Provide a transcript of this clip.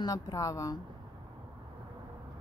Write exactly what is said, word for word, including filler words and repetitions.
Направо.